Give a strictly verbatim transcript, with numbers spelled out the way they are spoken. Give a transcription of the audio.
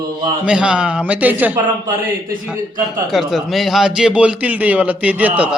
मी हा हा मग त्यांच्या परंपरा आहे तशी करतात. करतात. म्हणजे हा, जे बोलतील देवाला ते देतात.